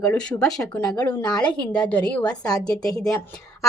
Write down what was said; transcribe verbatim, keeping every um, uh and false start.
ಶುಭ ಶಕುನಗಳು ನಾಳೆಯಿಂದ ದೊರೆಯುವ ಸಾಧ್ಯತೆ ಇದೆ.